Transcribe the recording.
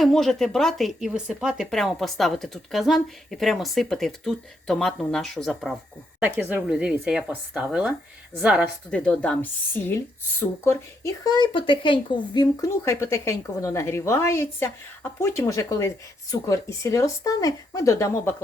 Ви можете брати і висипати, прямо поставити тут казан і прямо сипати в тут томатну нашу заправку. Так я зроблю, дивіться, я поставила. Зараз туди додам сіль, цукор і хай потихеньку ввімкну, хай потихеньку воно нагрівається, а потім, уже коли цукор і сіль розтане, ми додамо баклажан.